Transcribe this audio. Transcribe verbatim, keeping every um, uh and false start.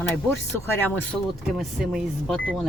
Вона й борщ з сухарями солодкими з цими із батона.